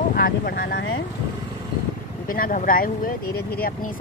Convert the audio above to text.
आगे बढ़ाना है बिना घबराए हुए, धीरे धीरे अपनी।